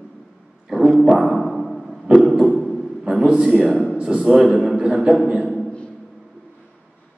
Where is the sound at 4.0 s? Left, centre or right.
Centre.